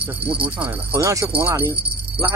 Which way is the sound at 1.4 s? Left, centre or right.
Right.